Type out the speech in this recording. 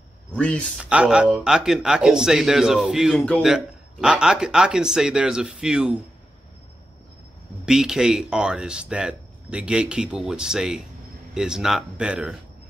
Reese. I can say there's a few. I can say there's a few BK artists that the gatekeeper would say is not better.